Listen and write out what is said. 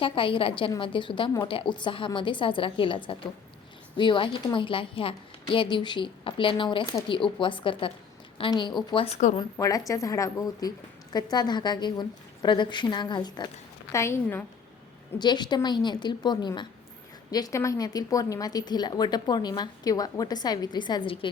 काही राज्यांमध्ये सुद्धा मोठ्या उत्साहामध्ये साजरा केला जातो. विवाहित महिला ह्या या दिवशी आपल्या नवऱ्यासाठी उपवास करतात आणि उपवास करून वडाच्या झाडाभोवती कच्चा धागा घेऊन प्रदक्षिणा घालतात. ताईंनो, ज्येष्ठ महिन्यातील पौर्णिमा. ज्येष्ठ महिन्यातील पौर्णिमा तिथीला वटपौर्णिमा किंवा वटसावित्री साजरी केली.